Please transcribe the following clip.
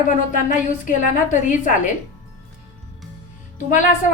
बनवताना यूज केला ना तरीही चालेल. तुम्हाला असं